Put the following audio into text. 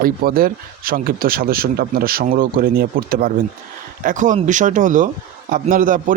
এই পদের সংক্ষিপ্ত সাজেশনটা আপনারা সংগ্রহ করে নিয়ে পড়তে পারবেন। এখন বিষয়টা হলো, আপনারা।